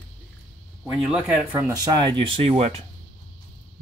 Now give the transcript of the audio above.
When you look at it from the side, you see what